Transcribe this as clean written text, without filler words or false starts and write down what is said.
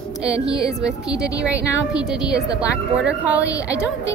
And he is with P. Diddy right now. P. Diddy is the black border collie. I don't think